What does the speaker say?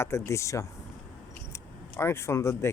রাতের দৃশ্য অনেক সুন্দর।